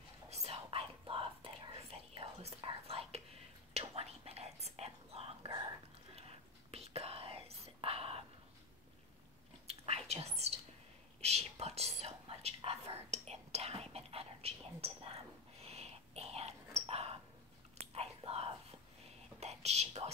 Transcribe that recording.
So I love that her videos are like 20 minutes and longer because um, I just, she puts so much effort and time and energy into them. And um, I love that she goes.